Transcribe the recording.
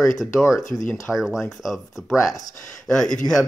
The dart through the entire length of the brass. If you have